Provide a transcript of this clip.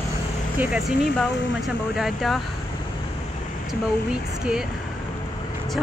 Okay, kat sini bau macam bau dadah. Macam bau weed sikit. Macam